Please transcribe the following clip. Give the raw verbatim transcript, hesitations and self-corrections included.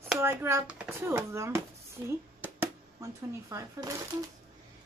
So I grabbed two of them. See, one twenty-five for this one.